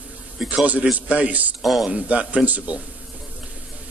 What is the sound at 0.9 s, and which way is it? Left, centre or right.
Speech, right.